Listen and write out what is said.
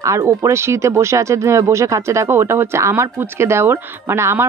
আর ওপরে সিঁড়িতে বসে আছে, বসে খাচ্ছে। দেখো ওটা হচ্ছে আমার পুচকে দেওর, মানে আমার।